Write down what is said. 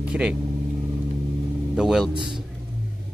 綺麗。 The welds.